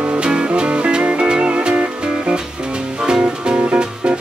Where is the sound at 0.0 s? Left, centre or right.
Right.